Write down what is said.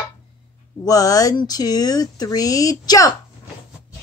1, 2, 3, jump!